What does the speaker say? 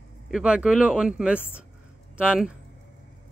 Über Gülle und Mist. Dann.